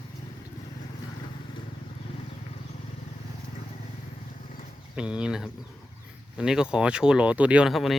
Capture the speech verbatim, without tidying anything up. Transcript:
นี่นะครับ วันนี้ก็ขอโชว์หล่อตัวเดียวนะครับวันนี้